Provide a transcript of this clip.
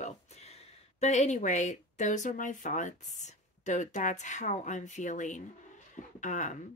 But anyway, those are my thoughts. Though that's how I'm feeling.